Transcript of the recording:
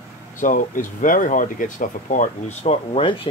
So it's very hard to get stuff apart. When you start wrenching